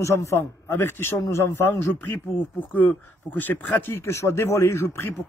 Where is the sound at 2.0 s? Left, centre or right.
Left.